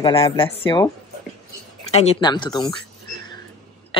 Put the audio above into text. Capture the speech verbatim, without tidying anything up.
Legalább lesz jó. Ennyit nem tudunk.